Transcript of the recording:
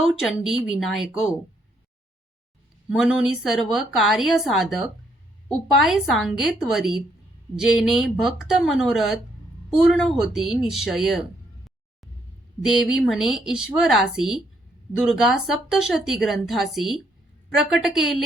चंडी विनायको. म्हणून सर्व कार्यसाधक उपाय सांगे त्वरित, जेणे भक्त मनोरथ पूर्ण होती निश्चय. देवी म्हणे ईश्वरासी, दुर्गा सप्तशती ग्रंथासी प्रकट केले.